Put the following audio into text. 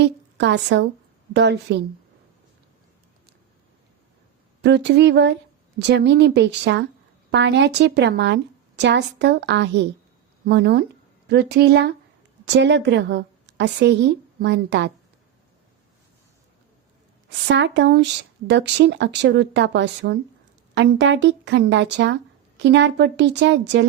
कासव, डॉल्फिन. पृथ्वीवर जमिनीपेक्षा पाण्याचे प्रमाण जास्त आहे, म्हणून पृथ्वीला जलग्रह असेही म्हणतात. 60 अंश दक्षिण अक्षवृत्तापासून अंटार्क्टिक खंडाच्या किनारपट्टीच्या जल.